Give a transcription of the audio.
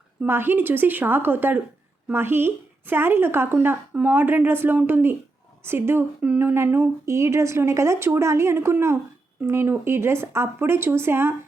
మహిని చూసి షాక్ అవుతాడు. మహి శారీలో కాకుండా మోడ్రన్ డ్రెస్లో ఉంటుంది. సిద్ధు, నువ్వు నన్ను ఈ డ్రెస్లోనే కదా చూడాలి అనుకున్నావు. నేను ఈ డ్రెస్ అప్పుడే చూసా.